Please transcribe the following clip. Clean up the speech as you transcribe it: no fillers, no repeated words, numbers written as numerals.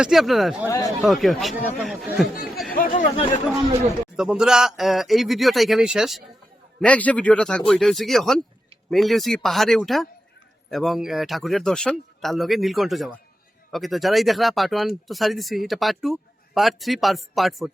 আপনারা ওকে ওকে। তো বন্ধুরা, এই ভিডিওটা এখানেই শেষ। নেক্সট যে ভিডিওটা থাকবো এটা হচ্ছে কি এখন মেইনলি হচ্ছে কি পাহাড়ে উঠা এবং ঠাকুরের দর্শন, তার লগে নীলকণ্ঠ যাওয়া। ওকে, তো যারাই দেখরা পার্ট 1 তো সারি দিছি, এটা part 2, part 3, part 4।